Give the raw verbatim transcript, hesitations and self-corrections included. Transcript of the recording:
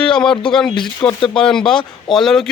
আমার দোকান ভিজিট করতে পারেন বা অনলাইনেও।